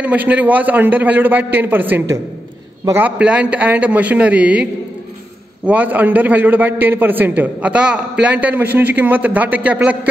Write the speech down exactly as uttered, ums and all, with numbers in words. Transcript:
Machinery was under valued by ten percent. बघा, plant and machinery was under valued by ten percent. आता plant and मशिनरीची किंमत दहा टक्के आपल्याला.